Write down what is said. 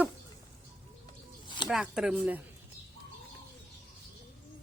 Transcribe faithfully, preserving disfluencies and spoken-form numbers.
รากตรึมเลย